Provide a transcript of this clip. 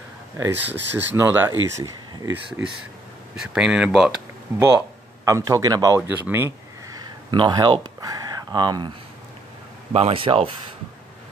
It's not that easy. It's a pain in the butt. But I'm talking about just me, no help, by myself.